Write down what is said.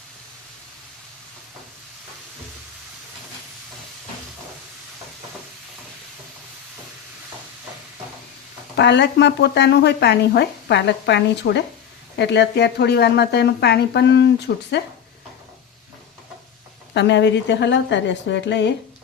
પાલકમાં પોતાનું હોય પાણી હોય, પાલક પાણી છોડે એટલે અત્યારે થોડી વારમાં તો એનું પાણી પણ છૂટશે. તમે આવી રીતે હલાવતા રહેશો એટલે એ.